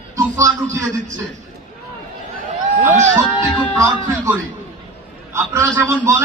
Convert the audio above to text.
তুফান উঠিয়ে দিচ্ছে। আমি সত্যি খুব প্রাউড ফিল করি। আপনারা যেমন বলেন।